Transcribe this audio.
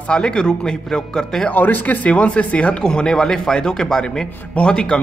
मसाले के रूप में ही प्रयोग करते हैं और इसके सेवन से सेहत को होने वाले फायदों के बारे में बहुत ही कम।